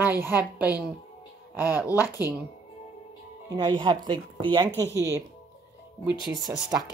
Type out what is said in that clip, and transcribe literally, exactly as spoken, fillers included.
May have been uh, lacking. You know, you have the, the anchor here, which is a stuck.